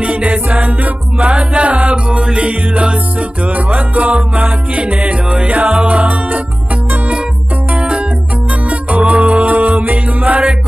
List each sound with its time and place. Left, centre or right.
0.0 s music: right
7.7 s music: right